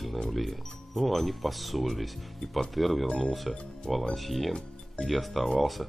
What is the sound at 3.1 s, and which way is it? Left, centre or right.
Speech, centre.